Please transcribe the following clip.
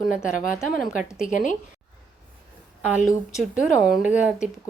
తర్వాత మనం కట్టుతీగని ఆ లూప్ చుట్టూ రౌండ్గా తిప్పుకుంటూ.